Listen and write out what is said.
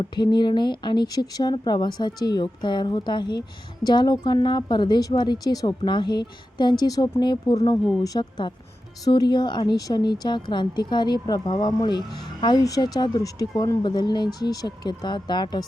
मोठे निर्णय आणि शिक्षण, प्रवासाचे योग तयार होत आहे. ज्या लोकांना परदेशवारीचे स्वप्न आहे त्यांची स्वप्ने पूर्ण होऊ शकतात. सूर्य आणि शनीच्या क्रांतिकारी प्रभावामुळे आयुष्याचा दृष्टिकोन बदलण्याची शक्यता दाट असते.